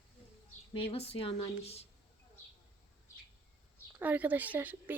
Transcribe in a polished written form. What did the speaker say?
Meyve suyu anneanneş. Arkadaşlar bir